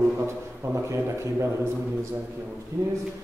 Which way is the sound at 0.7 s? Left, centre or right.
Right.